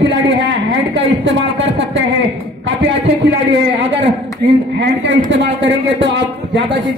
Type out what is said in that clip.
खिलाड़ी है, हैंड का इस्तेमाल कर सकते हैं, काफी अच्छे खिलाड़ी है। अगर इन हैंड का इस्तेमाल करेंगे तो आप ज्यादा से।